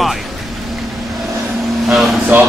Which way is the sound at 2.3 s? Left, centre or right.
Right.